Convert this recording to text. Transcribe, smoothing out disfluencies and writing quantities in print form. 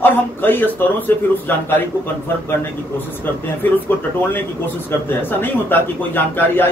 और हम कई स्तरों से फिर उस जानकारी को कंफर्म करने की कोशिश करते हैं, फिर उसको टटोलने की कोशिश करते हैं। ऐसा नहीं होता कि कोई जानकारी आई।